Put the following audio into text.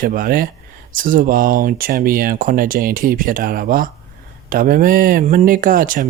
ဖြစ်ပါတယ်။စုစုပေါင်းချန်ပီယံ9ကြိမ်အထိဖြစ်ထားတာပါ။ဒါပေမဲ့မနှစ်ကချန်